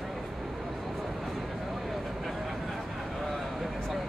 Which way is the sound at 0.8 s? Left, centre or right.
Centre.